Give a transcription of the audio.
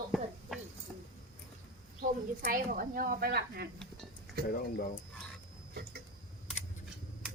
ผมอยู่ไซบอกว่าย่อไปวักหัน ใส่ต้องเบา